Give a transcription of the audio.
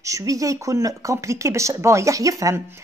شوية يكون compliqué باش bon يفهم.